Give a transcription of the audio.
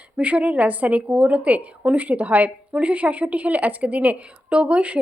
মিশরের রাজধানী কায়রোতে অনুষ্ঠিত হয়। 1967 সালে আজকের দিনে টোগোয়।